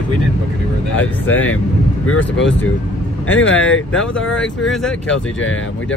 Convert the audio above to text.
We didn't book anywhere there. Same. We were supposed to. Anyway, that was our experience at Kelty Jam. We